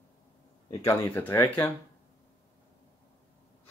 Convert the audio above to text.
Ik kan hier vertrekken.